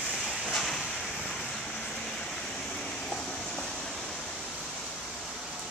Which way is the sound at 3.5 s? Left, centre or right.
Centre.